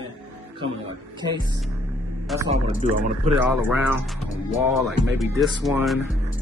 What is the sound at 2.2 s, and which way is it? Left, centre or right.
A man's voice, centre.